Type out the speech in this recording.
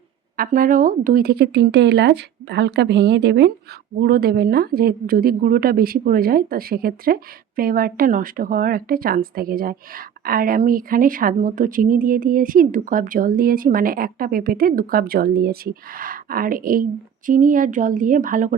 আপনারাও 2 থেকে 3টে এলাচ হালকা ভেঙে দেবেন, গুঁড়ো দেবেন না। যে যদি গুঁড়োটা বেশি পড়ে যায় তা সেক্ষেত্রে ফ্লেভারটা নষ্ট হওয়ার একটা চান্স থেকে যায়। আর আমি এখানে স্বাদ মতো চিনি দিয়ে দিয়েছি, 2 কাপ জল দিয়েছি, মানে একটা পেঁপেতে 2 কাপ জল দিয়েছি। আর এই চিনি আর জল দিয়ে ভালো করে।